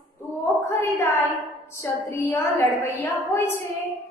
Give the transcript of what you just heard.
વસ્તુઓ ખરીદાય. ક્ષત્રિય લડવૈયા હોય છે.